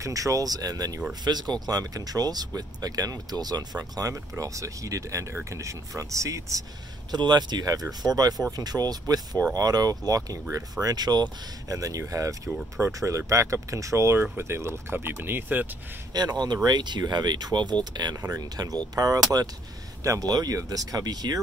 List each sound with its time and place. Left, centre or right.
0.0 s speech: right
1.2 s speech: right
4.1 s speech: right
7.1 s speech: right
11.7 s speech: right
16.1 s speech: right
18.2 s speech: right